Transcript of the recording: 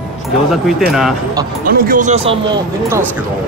餃子食いてえな。あの餃子屋さんも行ったんですけど。